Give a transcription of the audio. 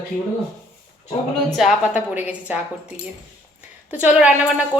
ওগুলো চা পাতা পড়ে গেছে চা করতে গিয়ে। তো চলো রান্না বান্না।